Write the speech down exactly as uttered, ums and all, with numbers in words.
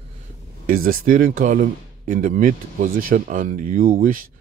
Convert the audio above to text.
Is the steering column in the mid position and you wish?